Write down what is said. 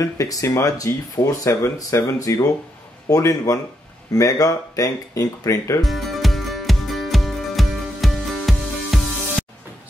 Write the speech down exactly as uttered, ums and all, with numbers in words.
Pixma G four seven seven zero all-in-one mega tank ink printer.